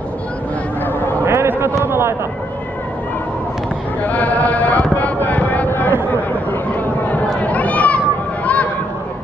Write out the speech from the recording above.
Eelis, kato oma laita.